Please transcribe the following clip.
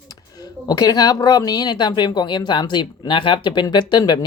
โอเคนะครับ รอบนี้ใน time frame ของ M30 นะครับ จะเป็น pattern แบบ